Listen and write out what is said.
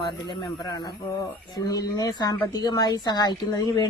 വാർഡിലെ മെമ്പറാണ്. അപ്പോൾ സുനിലിനെ സാമ്പത്തികമായി സഹായിക്കുന്നതിന് വേണ്ടി.